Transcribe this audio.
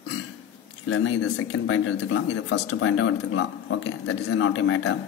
இல்லைன்னா இதை second point எடுத்துக்கலாம், இதை ஃபஸ்ட்டு பாயிண்ட்டாகவும் எடுத்துக்கலாம். Okay, that is not a matter.